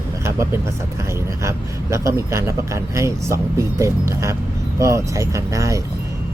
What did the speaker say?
นะครับว่าเป็นภาษาไทยนะครับ แล้วก็มีการรับประกันให้ 2 ปีเต็มนะครับ ก็ใช้กันได้